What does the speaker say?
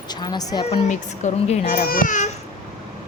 छान असे आपण मिक्स करून घेणार आहोत.